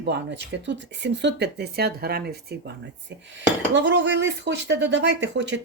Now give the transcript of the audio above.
Баночки. Тут 750 грамів в цій баночці. Лавровий лист хочете додавайте, хочете.